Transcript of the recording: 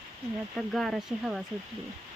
आणि आता गार अशी हवा सुटली.